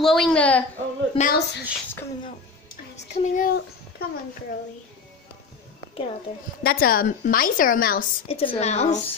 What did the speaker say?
Blowing the mouse. She's coming out. It's coming out. Come on, girlie. Get out there. That's a mice or a mouse? It's a mouse.